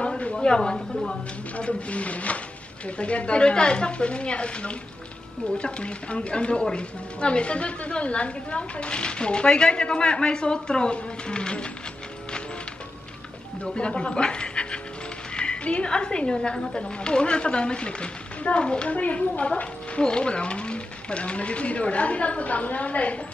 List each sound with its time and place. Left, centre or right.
0.0 s speech: centre
1.6 s a woman's voice: left
13.7 s a woman's voice: left